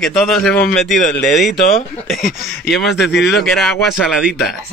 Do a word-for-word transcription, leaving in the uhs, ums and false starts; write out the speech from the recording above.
Que todos hemos metido el dedito y hemos decidido que era agua saladita.